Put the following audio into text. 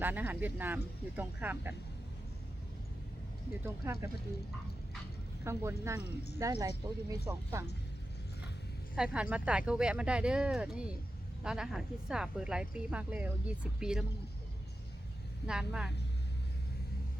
ร้านอาหารเวียดนามอยู่ตรงข้ามกัน อยู่ตรงข้ามกันพอดี ข้างบนนั่งได้หลายโต๊ะอยู่มีสองฝั่ง ใครผ่านมาตราดก็แวะมาได้เด้อ นี่ ร้านอาหารพิซซ่าเปิดหลายปีมากแล้ว20 ปีแล้วมั้ง นานมาก